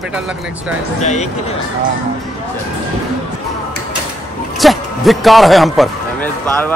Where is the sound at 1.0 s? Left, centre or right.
Left.